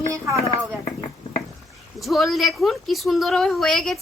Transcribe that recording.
নিয়ে খাওয়া দাওয়া হবে আজকে। ঝোল দেখুন কি সুন্দর হয়ে গেছে।